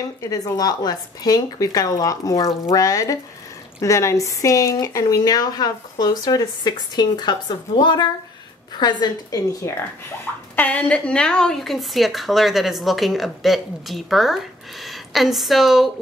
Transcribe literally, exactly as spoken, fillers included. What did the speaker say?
It is a lot less pink. We've got a lot more red than I'm seeing, and we now have closer to sixteen cups of water present in here. And now you can see a color that is looking a bit deeper. And so